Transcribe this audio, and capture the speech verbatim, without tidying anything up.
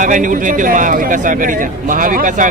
आघाडी निवडून येतील महाविकास आघाडीच्या महाविकास.